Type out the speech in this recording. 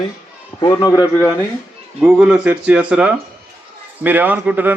Pornography కానీ గూగుల్లో search చేస్తారా? మీరు ఏమనుకుంటారా?